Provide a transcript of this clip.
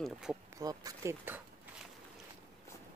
のポップアップテント。